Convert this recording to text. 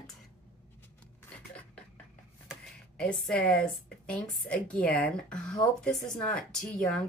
It says, thanks again. I hope this is not too young.